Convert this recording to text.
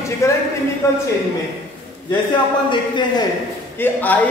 Physical and chemical change में जैसे अपन देखते हैं कि।